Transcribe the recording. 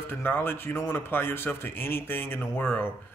To knowledge. You don't want to apply yourself to anything in the world.